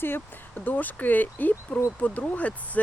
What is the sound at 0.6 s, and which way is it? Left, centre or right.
Speech, left.